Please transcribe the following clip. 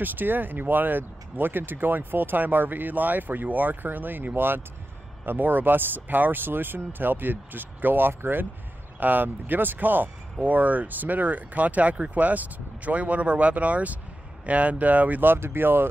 To you and you want to look into going full-time RV life, or you are currently and you want a more robust power solution to help you just go off-grid, give us a call or submit a contact request, join one of our webinars, and we'd love to be able